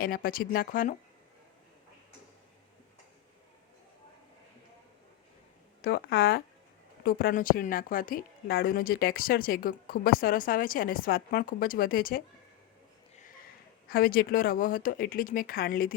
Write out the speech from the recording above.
એના પછી જ નાખવાનું. તો આ ટોપરાનું છીણ નાખવાથી લાડુનું જે ટેક્સચર છે એ ખૂબ જ સરસ આવે છે અને સ્વાદ પણ ખૂબ જ વધે છે. હવે જેટલો રવો હતો એટલી જ મેં ખાંડ લીધી.